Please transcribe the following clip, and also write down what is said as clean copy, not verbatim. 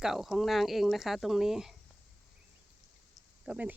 เก่าของนางเองนะคะ ตรงนี้ ก็เป็น